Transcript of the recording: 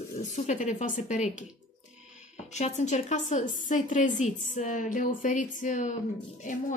sufletele voastre pereche. Și ați încercat să-i treziți, să le oferiți emoții.